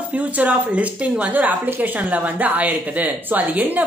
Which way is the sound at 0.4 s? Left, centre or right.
Right.